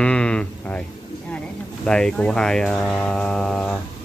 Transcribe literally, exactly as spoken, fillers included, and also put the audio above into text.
Ừ, đây. Đây của hai uh,